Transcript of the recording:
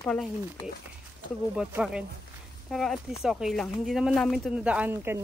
Pala hindi. Sa gubat pa rin. Pero at least okay lang. Hindi naman namin ito nadaan kanina.